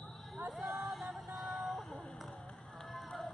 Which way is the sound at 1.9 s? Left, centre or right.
Left.